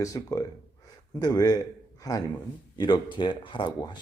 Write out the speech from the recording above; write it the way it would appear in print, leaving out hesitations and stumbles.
했을 거예요. 근데 왜 하나님은 이렇게 하라고 하실까요?